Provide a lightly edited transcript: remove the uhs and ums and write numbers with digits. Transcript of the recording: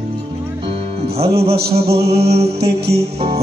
ভালোবাসা বলতে কি?